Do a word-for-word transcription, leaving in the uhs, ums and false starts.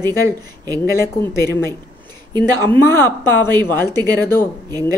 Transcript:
எங்களுக்கும் பெருமை. இந்த அம்மா அப்பாவை வாழ்த்துகிறதோ எங்கள்.